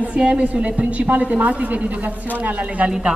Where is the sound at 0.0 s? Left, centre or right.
Right.